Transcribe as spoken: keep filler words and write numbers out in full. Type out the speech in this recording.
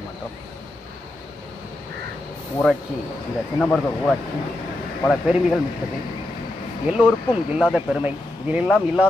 மன்றம் ஊராட்சி, இந்த சின்னமருதூர் ஊராட்சி பல பெருமைகள் மிக்கது. எல்லோருக்கும் இல்லாத பெருமை, இதிலெல்லாம் இல்லாத.